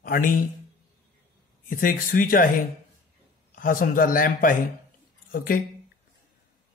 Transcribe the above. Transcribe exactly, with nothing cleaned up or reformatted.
आणि इथे एक स्विच आहे. हा समजा लॅम्प आहे. ओके.